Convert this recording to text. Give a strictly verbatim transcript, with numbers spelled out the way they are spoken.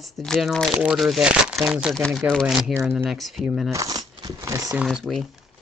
It's the general order that things are gonna go in here in the next few minutes as soon as we